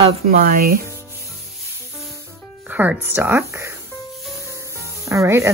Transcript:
Of my cardstock. All right, and